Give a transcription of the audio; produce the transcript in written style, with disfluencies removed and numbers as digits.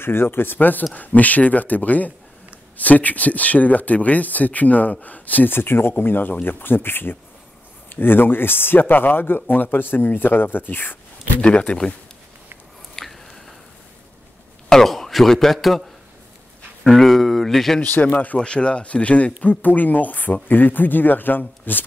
Chez les autres espèces, mais chez les vertébrés, c'est une recombinase, on va dire, pour simplifier. Et donc, s'il n'y a pas RAG, on n'a pas de système immunitaire adaptatif des vertébrés. Alors, je répète, les gènes du CMH ou HLA, c'est les gènes les plus polymorphes et les plus divergents.